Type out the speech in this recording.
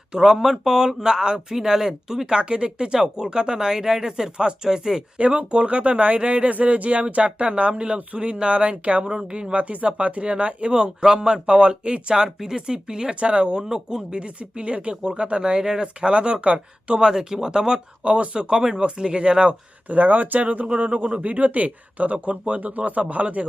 তো Rovman Powell না Finn Allen, তুমি কাকে দেখতে চাও কলকাতা নাইট রাইডার্সের ফার্স্ট চয়েসে? এবং কলকাতা নাইট রাইডার্সের যে আমি চারটা নাম নিলাম, Sunil Narine, Cameron green, Matheesha Pathirana এবং রোভম্যান পাওয়েল, এই চার বিদেশি প্লেয়ার ছাড়া অন্য কোন বিদেশি প্লেয়ারকে কলকাতা নাইট রাইডার্স খেলা দরকার? তোমাদের কি মতামত অবশ্যই কমেন্ট বক্সে লিখে জানাও। তো দেখা হচ্ছে নতুন কোনো অন্য কোনো ভিডিওতে, ততক্ষণ পর্যন্ত তোমরা সব ভালো থেকো।